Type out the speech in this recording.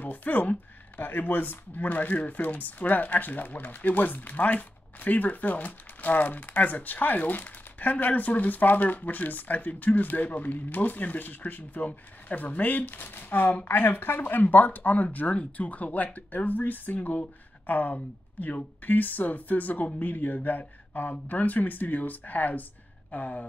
Film. It was one of my favorite films. Well, not, actually, not one of. It was my favorite film as a child. Pendragon Sword of His Father, which is, I think, to this day, probably the most ambitious Christian film ever made. I have kind of embarked on a journey to collect every single piece of physical media that Burns Family Studios has.